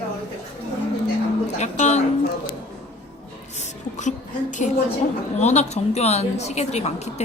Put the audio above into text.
약간 그렇게 워낙 정교한 시계들이 많기 때문에.